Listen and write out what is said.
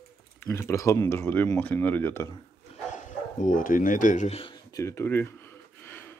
Если прохладно, даже выдаем масляный радиатор. Вот, и на этой же территории.